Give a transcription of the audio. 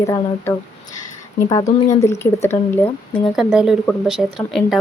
കേട്ടോ. ഇനിയിപ്പോൾ അതൊന്നും ഞാൻ ഇതിലേക്ക് എടുത്തിട്ടില്ല. നിങ്ങൾക്ക് എന്തായാലും ഒരു കുടുംബക്ഷേത്രം ഉണ്ടാവും.